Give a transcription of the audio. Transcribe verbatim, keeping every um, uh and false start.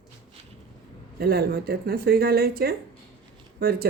या लाल मोत्यातनं सुई घालायची आहे. वरच्या.